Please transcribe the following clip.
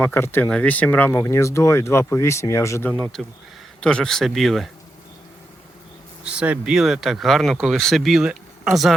Картина. 8 рамок гніздо і 2 по 8, я вже давно типу, теж все біле. Все біле, так гарно, коли все біле. А зараз.